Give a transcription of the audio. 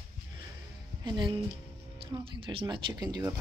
And then I don't think there's much you can do about